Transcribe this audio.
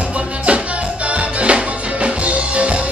One another.